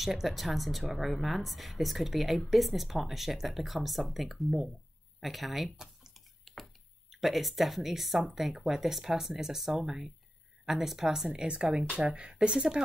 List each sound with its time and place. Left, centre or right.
0.0 s speech: centre
6.4 s a sound: centre
8.4 s speech: centre
11.4 s speech: centre